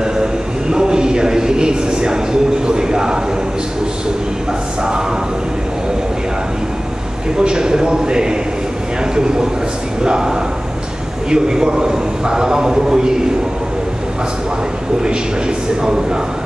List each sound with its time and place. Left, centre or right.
0.0 s a sound: centre
7.3 s a man's voice: centre
10.0 s a man's voice: centre